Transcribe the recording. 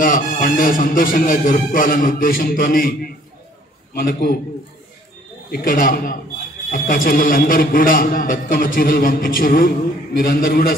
పండుగ సంతోషంగా జరుపుకోవాలన్న ఉద్దేశంతో మనకు ఇక్కడ అక్క చెల్లెలందరికీ కూడా బతుకమ్మ చీరలు పంపించారు. మీరందరూ కూడా.